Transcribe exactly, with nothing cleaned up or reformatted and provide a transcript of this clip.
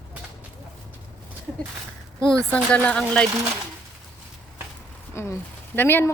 Oh, sanggala ang live mo. Mm. Damihan mo.